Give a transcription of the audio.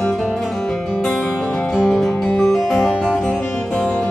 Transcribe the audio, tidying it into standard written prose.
(no speech)